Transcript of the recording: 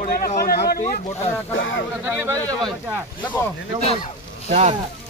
51 Aarti Botad. 4.